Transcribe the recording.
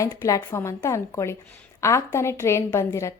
Ninth platform ಅಂತ ಅಂದ್ಕೊಳ್ಳಿ. ಆಗ್ತಾನೆ ಟ್ರೈನ್ ಬಂದಿರತ್ತೆ.